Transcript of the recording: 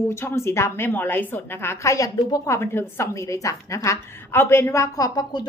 ช่องสีดำแม่หมอไลฟ์สดนะคะ ใครอยากดูเพื่อความบันเทิงช่องนี้เลยจ้ะนะคะ เอาเป็นว่าขอบพระคุณ